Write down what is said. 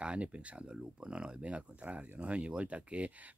Cane pensando al lupo. No, no, è ben al contrario. Noi ogni volta che